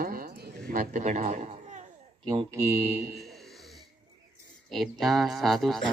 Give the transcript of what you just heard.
मत बढ़ाओ, क्योंकि इदां साधु।